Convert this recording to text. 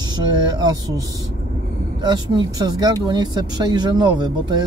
Asus. Aż mi przez gardło nie chce przejść, że nowy, bo to jest.